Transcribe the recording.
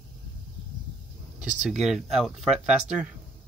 Just to get it out faster.